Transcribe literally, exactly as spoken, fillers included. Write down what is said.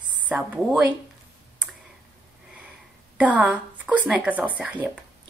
С собой. Да, вкусный оказался хлеб.